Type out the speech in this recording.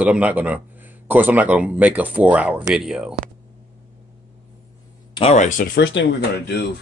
But I'm not gonna, of course, I'm not gonna make a 4-hour video. All right, so the first thing we're gonna do